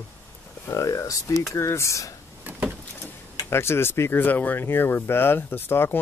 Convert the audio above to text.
Oh yeah, speakers. Actually, the speakers that were in here were bad. The stock